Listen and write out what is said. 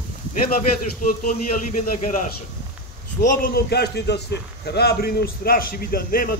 Nema veze što to nije libena garaža. Slobodno kažite da ste hrabri, neustrašivi, da nema.